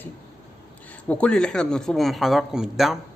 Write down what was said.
وكل اللي إحنا بنطلبه من حضراتكم الدعم.